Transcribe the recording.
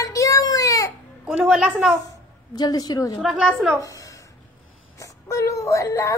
दिया हुए। कुल हुअल्लाह सुनाओ। जल्दी शुरू हो जाओ। सूरह इखलास सुनाओ। कुल।